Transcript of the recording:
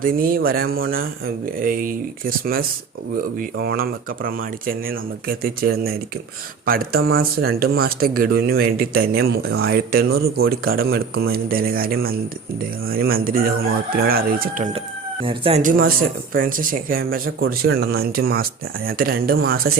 അതിനി വരാൻ പോണ ഈ ക്രിസ്മസ്, ഓണം ഒക്കെ പ്രമാണിച്ച് തന്നെ നമുക്ക് എത്തിച്ചേരുന്നതായിരിക്കും. അപ്പം അടുത്ത മാസം 2 മാസത്തെ ഗഡുവിന് വേണ്ടി തന്നെ 1800 കോടി കടമെടുക്കുമെന്ന് ധനകാര്യമന്ത്രി ധനവകുപ്പിനോട് അറിയിച്ചിട്ടുണ്ട്. നേരത്തെ 5 മാസം പെൻഷൻ ക്ഷേമ പെൻഷൻ കുടിശ്ശിക ഉണ്ടെന്ന് 5 മാസത്തെ, അതിനകത്ത് 2 മാസം.